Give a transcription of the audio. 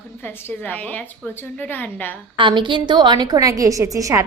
এখন ফার্স্টে যাবো। আজ প্রচন্ড ঠান্ডা। আমি কিন্তু অনেকক্ষণ আগে এসেছি।